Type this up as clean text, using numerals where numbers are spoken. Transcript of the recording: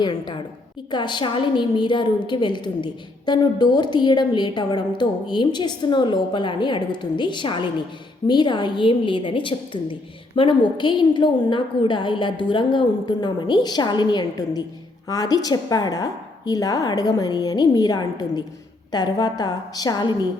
అంటాడు. ఇక శాలిని మీరా రూమ్కి వెళ్తుంది. తను డోర్ తీయడం లేట్ అవ్వడంతో ఏం చేస్తున్నావు లోపల అని అడుగుతుంది శాలిని. మీరా ఏం లేదని చెప్తుంది. మనం ఒకే ఇంట్లో ఉన్నా కూడా ఇలా దూరంగా ఉంటున్నామని శాలిని అంటుంది. ఆది చెప్పాడా ఇలా అడగమని అని మీరా అంటుంది. తర్వాత శాలిని.